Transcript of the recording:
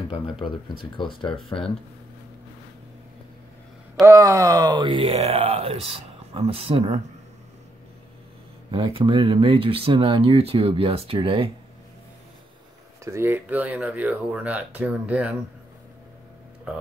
By my brother Prince and co-star friend. Oh, yes. I'm a sinner. And I committed a major sin on YouTube yesterday. To the 8 billion of you who were not tuned in.